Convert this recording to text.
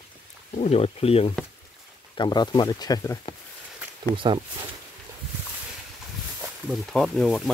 អូយកឲ្យភ្លៀងកាមេរ៉ាថ្មនេះឆេះទៅទូរស័ព្ទបើមិនថតខ្ញុំអត់។